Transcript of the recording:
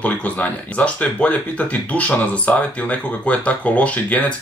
Toliko znanja. I zašto je bolje pitati Dušana za savet ili nekoga ko je tako loše i genetski?